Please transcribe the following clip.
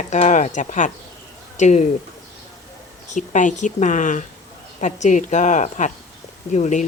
ก็จะผัด จืด คิดไปคิดมา ผัดจืดก็ผัดอยู่เ